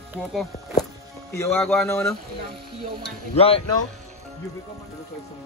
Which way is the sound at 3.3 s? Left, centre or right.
Centre.